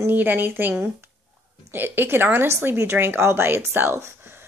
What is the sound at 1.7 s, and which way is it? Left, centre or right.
A woman's voice, right.